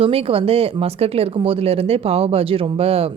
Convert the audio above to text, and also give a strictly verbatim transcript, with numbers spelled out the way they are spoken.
சுமிக்கு வந்து மஸ்கட்டில் இருக்கும்போதுலேருந்தே பாவ் பாஜி ரொம்ப.